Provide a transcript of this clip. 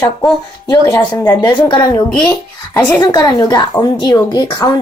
잡고 이렇게 잡습니다. 네 손가락 여기, 아니 세 손가락 여기, 엄지 여기, 가운데.